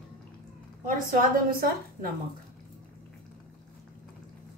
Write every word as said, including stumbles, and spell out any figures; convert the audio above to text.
और स्वाद अनुसार नमक।